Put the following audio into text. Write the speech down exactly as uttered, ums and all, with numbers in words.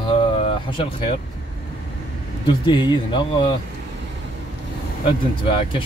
حاشا الخير دوث ديه يدنا اد نتبع.